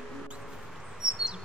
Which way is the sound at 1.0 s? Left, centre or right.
Right.